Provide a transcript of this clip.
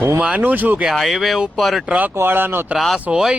હું માનું છું કે હાઈવે ઉપર ટ્રક વાળાનો ત્રાસ હોય.